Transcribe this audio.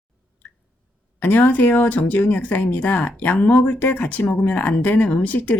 안녕하세요. 정지훈 약사입니다. 약 먹을 때 같이 먹으면 안 되는 음식들이